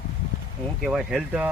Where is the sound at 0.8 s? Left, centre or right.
Centre.